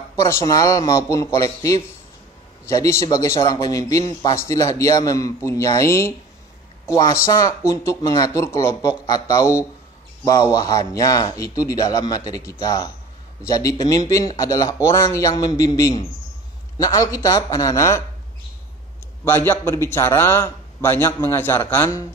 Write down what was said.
personal maupun kolektif. Jadi sebagai seorang pemimpin pastilah dia mempunyai kuasa untuk mengatur kelompok atau bawahannya. Itu di dalam materi kita. Jadi pemimpin adalah orang yang membimbing. Nah, Alkitab anak-anak banyak berbicara, banyak mengajarkan.